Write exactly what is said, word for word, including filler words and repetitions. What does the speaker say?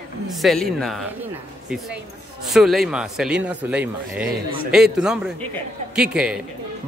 Celina. Celina. Zuleima. Celina, Zuleima. Eh. Eh, ¿tu nombre? Quique. Quique.